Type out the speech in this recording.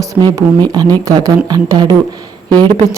భూమి అని గగన్ అంటాడు. ఏడిపించ.